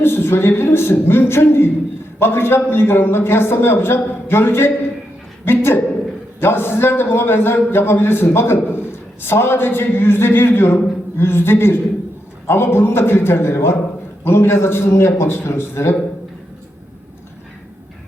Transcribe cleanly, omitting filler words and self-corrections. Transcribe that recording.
Misin? Söyleyebilir misin? Mümkün değil. Bakacak miligramına, kıyaslama yapacak, görecek, bitti. Ya sizler de buna benzer yapabilirsiniz. Bakın sadece %1 diyorum, %1. Ama bunun da kriterleri var. Bunun biraz açılımını yapmak istiyorum sizlere.